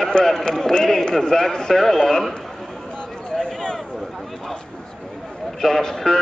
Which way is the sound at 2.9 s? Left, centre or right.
Left.